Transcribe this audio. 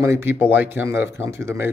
Many people like him that have come through the major.